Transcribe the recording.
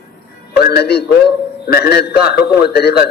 और नबी को मेहनत का हुक्म और तरीका।